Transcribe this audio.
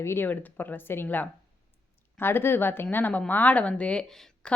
Video எடுத்து போடுறேன், சரிங்களா? அடுத்தது பார்த்திங்கன்னா நம்ம மாடை வந்து.